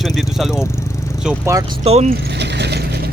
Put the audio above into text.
Dito sa loob. So Parkstone.